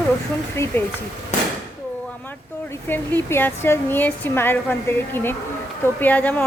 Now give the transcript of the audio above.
রসুন ফ্রি পেয়েছি। তো আমার তো রিসেন্টলি পেঁয়াজ টেয়াজ নিয়ে এসেছি মায়ের ওখান থেকে কিনে, তো পেঁয়াজ আমার।